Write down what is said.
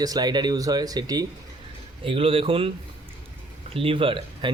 যে slider use হয় সেটি। এগুলো দেখুন লিভার।